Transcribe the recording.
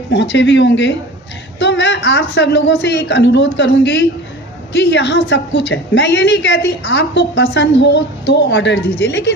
पहुँचे भी होंगे। तो मैं आप सब लोगों से एक अनुरोध करूंगी कि यहाँ सब कुछ है। मैं ये नहीं कहती आपको पसंद हो तो ऑर्डर दीजिए, लेकिन।